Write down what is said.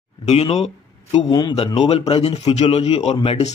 Do you know to whom the Nobel Prize in Physiology or Medicine?